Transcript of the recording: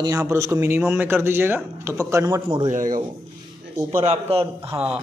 यहाँ पर उसको मिनिमम में कर दीजिएगा तो कन्वर्ट मोड हो जाएगा वो ऊपर आपका। हाँ।